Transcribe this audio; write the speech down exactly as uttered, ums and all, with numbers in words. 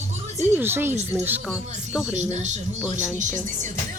І вже і знижка сто гривень. Погляньте.